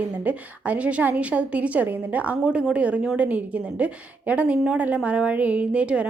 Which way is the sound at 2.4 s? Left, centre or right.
Centre.